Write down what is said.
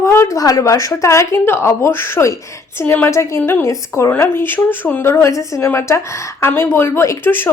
ভালোবাসো তারা কিন্তু অবশ্যই সিনেমাটা কিন্তু মিস করো না। ভীষণ সুন্দর হয়েছে সিনেমাটা। আমি বলবো একটু।